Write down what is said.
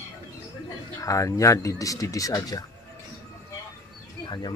Hanya didis-didis aja. Hanya.